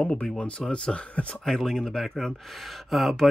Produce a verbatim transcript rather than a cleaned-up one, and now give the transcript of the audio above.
Bumblebee one, so that's, uh, that's idling in the background. Uh, but.